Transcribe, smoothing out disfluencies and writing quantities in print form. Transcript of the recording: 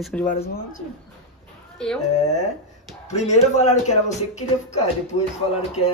De várias mãos. Eu? É. Primeiro falaram que era você que queria ficar, depois falaram que